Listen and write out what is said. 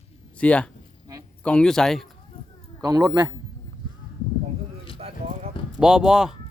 เสีย กล่องอยู่ใส กล่องรถไหม ของเครื่องมืออยู่ใต้ท้องครับ บอบอ